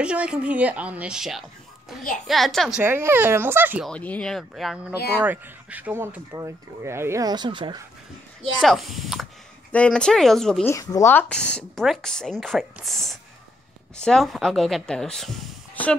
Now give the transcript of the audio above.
Originally competed on this show. Yes. Yeah, it sounds fair. Yeah, I'm gonna break. I still want to break you. Yeah, that sounds fair. Yeah. So, the materials will be blocks, bricks, and crates. So, I'll go get those. So,